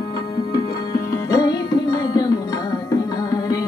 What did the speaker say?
गई थी मैं जमुना किनारे।